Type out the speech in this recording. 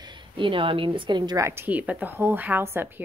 You know, I mean, it's getting direct heat, but the whole house up here.